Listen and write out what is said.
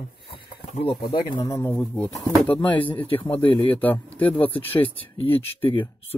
Было подарено на Новый год. Вот одна из этих моделей, это Т-26Е4.